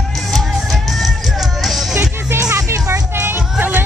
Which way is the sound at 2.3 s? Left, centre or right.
Right.